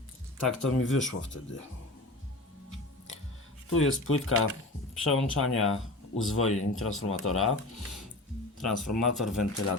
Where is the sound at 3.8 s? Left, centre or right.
Left.